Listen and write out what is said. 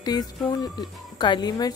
Teaspoon काली मिर्च।